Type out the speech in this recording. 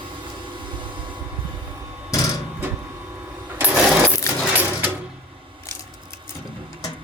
(no speech)